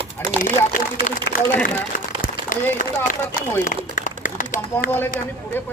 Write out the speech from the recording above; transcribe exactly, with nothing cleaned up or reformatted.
आणि ही आपुलकी तुम्ही शिकवलात ना, तर हे इतकं अप्रतिम होईल. तुझी कंपाऊंड वाल्याची आम्ही पुढे.